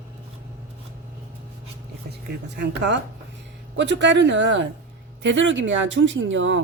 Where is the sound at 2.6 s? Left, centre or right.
Right.